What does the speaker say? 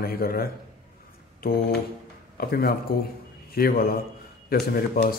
नहीं कर रहा है। तो अभी मैं आपको ये वाला, जैसे मेरे पास।